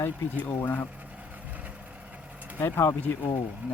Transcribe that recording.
PTO นะครับ ใช้เพลา PTO.